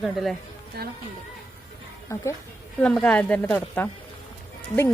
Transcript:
ഉണ്ടല്ലേ? ഓക്കെ, നമുക്ക് ആദ്യം തന്നെ തുടത്താം. ഇത്.